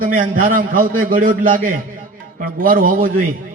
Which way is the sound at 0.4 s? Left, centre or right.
Right.